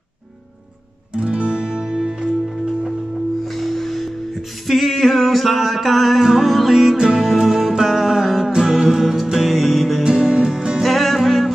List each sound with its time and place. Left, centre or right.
1.1 s music: right
3.4 s music: centre
7.0 s music: centre
10.0 s music: right
10.8 s music: centre